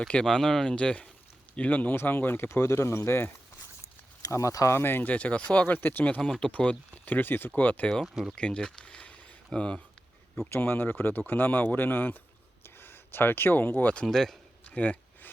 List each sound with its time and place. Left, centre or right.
0.3 s speech: centre; by 2.5 s left
2.7 s speech: left
4.3 s speech: left
4.8 s speech: left
5.0 s speech: left
5.8 s speech: left
6.4 s speech: left
7.0 s speech: left
7.5 s speech: left
8.0 s speech: centre
8.4 s speech: left
10.5 s speech: left
14.1 s speech: centre
14.7 s speech: left